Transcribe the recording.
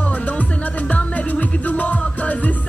Don't say nothing dumb, maybe we could do more, 'cause it's